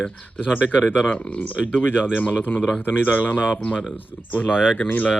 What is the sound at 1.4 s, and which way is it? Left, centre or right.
Speech, left.